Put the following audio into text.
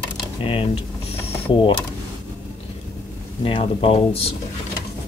And 4. Now the bowls.